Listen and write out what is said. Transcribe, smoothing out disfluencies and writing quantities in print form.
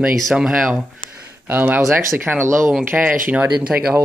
Me somehow. I was actually kind of low on cash. You know, I didn't take a whole